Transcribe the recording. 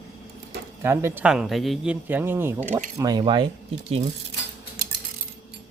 การเป็นช่างถ้าจะยินเสียงอย่างนี้ก็อดไม่ไหวจริงๆ